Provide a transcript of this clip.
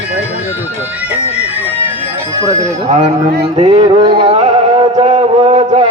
आनंदेरो वाजा।